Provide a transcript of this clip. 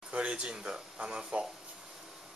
颗粒径的 No. 4。